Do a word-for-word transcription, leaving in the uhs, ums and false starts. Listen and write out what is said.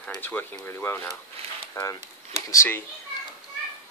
And it's working really well now. Um, you can see.